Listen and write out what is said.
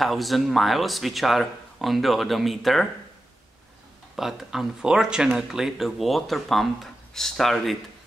Thousand miles, which are on the odometer, but unfortunately the water pump started.